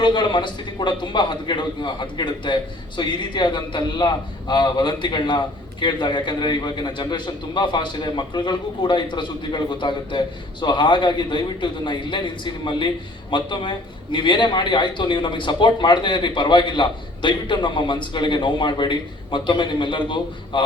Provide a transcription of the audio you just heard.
ಮಕ್ಕಳುಗಳ ಮನಸ್ಥಿತಿ ಕೂಡ ತುಂಬಾ ಹದಗೆಡುತ್ತೆ. ಸೊ ಈ ರೀತಿಯಾದಂತೆಲ್ಲ ವದಂತಿಗಳನ್ನ ಕೇಳಿದಾಗ, ಯಾಕಂದ್ರೆ ಇವಾಗಿನ ಜನರೇಷನ್ ತುಂಬಾ ಫಾಸ್ಟ್ ಇದೆ, ಮಕ್ಕಳುಗಳಿಗೂ ಕೂಡ ಈ ತರ ಸುದ್ದಿಗಳು ಗೊತ್ತಾಗುತ್ತೆ. ಸೊ ಹಾಗಾಗಿ ದಯವಿಟ್ಟು ಇದನ್ನ ಇಲ್ಲೇ ನಿಲ್ಲಿಸಿ. ನಿಮ್ಮಲ್ಲಿ ಮತ್ತೊಮ್ಮೆ ನೀವೇನೇ ಮಾಡಿ ಆಯ್ತು, ನೀವು ನಮಗೆ ಸಪೋರ್ಟ್ ಮಾಡದೇ ಇರಿ, ಪರವಾಗಿಲ್ಲ, ದಯವಿಟ್ಟು ನಮ್ಮ ಮನಸ್ಸುಗಳಿಗೆ ನೋವು ಮಾಡಬೇಡಿ. ಮತ್ತೊಮ್ಮೆ ನಿಮ್ಮೆಲ್ಲರಿಗೂ.